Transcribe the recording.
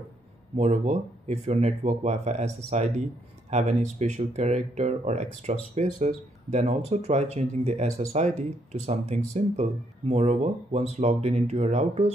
Moreover, if your network Wi-Fi SSID have any special character or extra spaces, then also try changing the SSID to something simple. Moreover, once logged in into your router,